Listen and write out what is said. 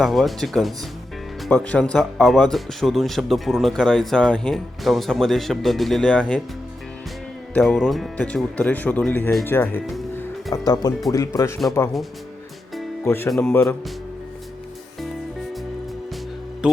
दहावा चिकन्स. पक्ष्यांचा आवाज शोधून शब्द पूर्ण करायचा आहे. कंसामध्ये शब्द दिलेले आहेत, त्यावरून त्याची उत्तरे शोधून लिहायची आहेत. आता आपण पुढील प्रश्न पाहू. Question number.